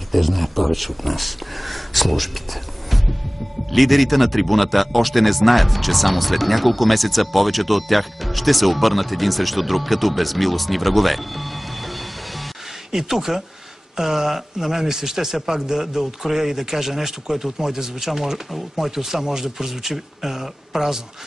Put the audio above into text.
Те знаят повече от нас, службите. Лидерите на трибуната още не знаят, че само след няколко месеца повечето от тях ще се обърнат един срещу друг като безмилостни врагове. И тук на мен ми се ще все пак да откроя и да кажа нещо, което от моите уста може да прозвучи празно.